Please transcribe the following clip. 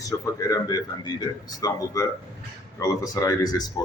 Şafak Eren Beyefendi ile İstanbul'da Galatasaray Rizespor.